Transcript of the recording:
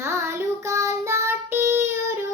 നാലുകാൽ നാട്ടിയൊരു.